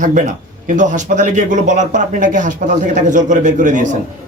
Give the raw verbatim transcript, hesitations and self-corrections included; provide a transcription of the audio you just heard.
থাকবে না, কিন্তু হাসপাতালে গিয়ে এগুলো বলার পর আপনি নাকি হাসপাতাল থেকে তাকে জোর করে বের করে দিয়েছেন।